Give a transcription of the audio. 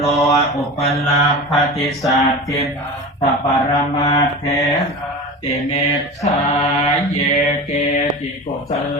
upalabbhati saccikaṭṭhaparamatthenāti micchā. Ye keci kusalā